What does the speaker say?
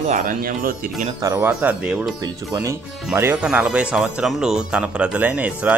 అరణ్యంలో తిరిగిన తర్వాత దేవుడు పిలుచుకొని మరి ఒక 40 సంవత్సరములు తన ప్రజలైన.